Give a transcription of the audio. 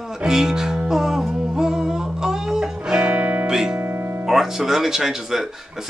E, O, O, O, B. Alright, so the only change is that instead